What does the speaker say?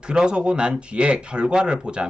들어서고 난 뒤에 결과를 보자면.